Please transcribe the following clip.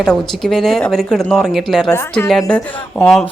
കേട്ടോ. ഉച്ചയ്ക്ക് വരെ അവർ കിടന്ന് ഉറങ്ങിയിട്ടില്ല, റെസ്റ്റ് ഇല്ലാണ്ട്.